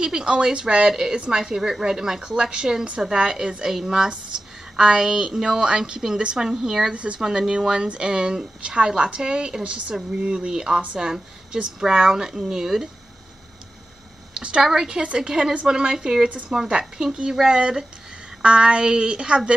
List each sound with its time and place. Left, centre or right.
0.0 s a woman's voice: centre
6.9 s a woman's voice: right
7.2 s a woman's voice: centre
14.3 s a sound: right
14.6 s a woman's voice: centre